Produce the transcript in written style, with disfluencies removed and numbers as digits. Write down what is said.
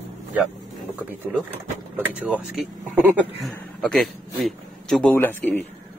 Sekejap, buka pintu dulu. Bagi cerah sikit. Okey, Wi, cuba ulas sikit, Wi.